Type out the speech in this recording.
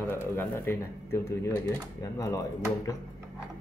Gắn ở trên này, tương tự như ở dưới, gắn vào lõi vuông trước.